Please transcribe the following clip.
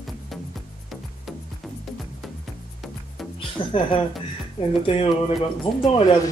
Ainda tem o negócio. Vamos dar uma olhada.